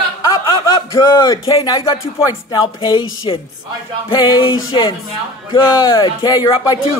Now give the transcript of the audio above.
Up, up, up. Good. Okay, now you got 2 points. Now patience. Patience. Good. Okay, you're up by 2.